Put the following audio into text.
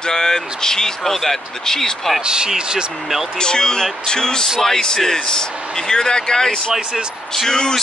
Done. The cheese. Oh, the cheese pop. The cheese just melty all over that. Two slices. You hear that, guys? How many slices? Two.